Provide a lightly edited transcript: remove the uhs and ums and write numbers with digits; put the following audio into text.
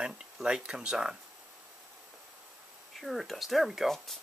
Light comes on. Sure it does. There we go.